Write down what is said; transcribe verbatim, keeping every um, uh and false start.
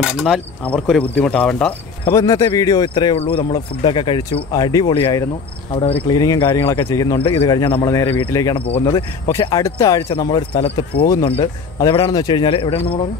വന്നാൽ അവർക്കൊരു ബുദ്ധിമുട്ടാവണ്ട. അപ്പോൾ ഇന്നത്തെ വീഡിയോ ഇത്രയേ ഉള്ളൂ. നമ്മൾ ഫുഡൊക്കെ കഴിച്ചു, അടിപൊളിയായിരുന്നു. അവിടെ ഒരു ക്ലീനിങ്ങും കാര്യങ്ങളൊക്കെ ചെയ്യുന്നുണ്ട്. ഇത് കഴിഞ്ഞാൽ നമ്മൾ നേരെ വീട്ടിലേക്കാണ് പോകുന്നത്. പക്ഷേ അടുത്ത ആഴ്ച നമ്മളൊരു സ്ഥലത്ത് പോകുന്നുണ്ട്. അതെവിടെയാണെന്ന് വെച്ച് കഴിഞ്ഞാൽ, എവിടെയാണ് നമ്മൾ?